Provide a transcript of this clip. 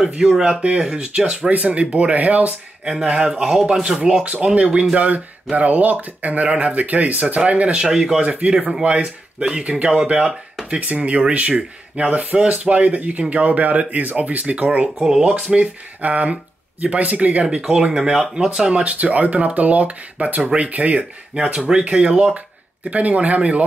A viewer out there who's just recently bought a house and they have a whole bunch of locks on their window that are locked and they don't have the keys. So today I'm going to show you guys a few different ways that you can go about fixing your issue. Now the first way that you can go about it is obviously call a locksmith. You're basically going to be calling them out, not so much to open up the lock, but to rekey it. Now to rekey a lock, depending on how many locks